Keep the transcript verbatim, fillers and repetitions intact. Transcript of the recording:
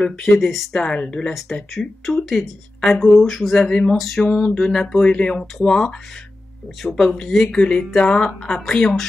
Le piédestal de la statue, tout est dit. À gauche, vous avez mention de Napoléon trois. Il ne faut pas oublier que l'État a pris en